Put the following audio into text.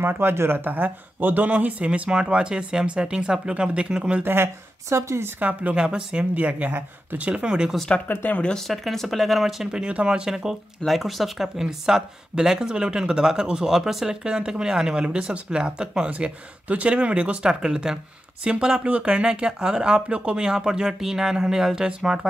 Smart watch जो रहता है वो दोनों ही same smart watch है, सेम सेटिंग्स आप लोग यहाँ पर देखने को मिलते हैं, सब चीज़ इसका आप लोग यहाँ पर सेम दिया गया है। तो चलो फिर वीडियो को स्टार्ट करते हैं। वीडियो स्टार्ट करने से पहले अगर हमारे चैनल पर न्यू था हमारे चैनल को लाइक और सब्सक्राइब करने के साथ बेल आइकन वाले बटन को दबाकर उसको ऑल पर सेलेक्ट कर दें ताकि मेरे आने वाले वीडियो सबसे पहले आप तक पहुंच सके। तो चलिए फिर वीडियो को स्टार्ट कर लेते हैं। सिंपल आप लोग को करना है क्या, अगर आप लोग को भी यहाँ पर जो है T900 ultra smart